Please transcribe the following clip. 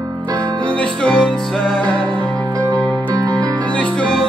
Nicht unser, nicht.